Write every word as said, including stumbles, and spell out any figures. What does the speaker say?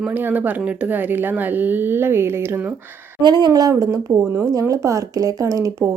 മണിയാന്ന് പറഞ്ഞിട്ട് കാര്യമില്ല, നല്ല വെയിലായിരുന്നു. അങ്ങനെ ഞങ്ങൾ അവിടുന്ന് പോന്നു. ഞങ്ങൾ പാർക്കിലേക്കാണ് ഇനി പോകുന്നത്.